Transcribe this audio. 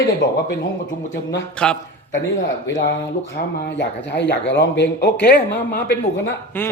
ได้บอกว่าเป็นห้องประชุมนะ ครับ แต่นี่ว่าเวลาลูกค้ามาอยากจะใช้อยากจะร้องเพลงโอเคมาเป็นหมู่คณะ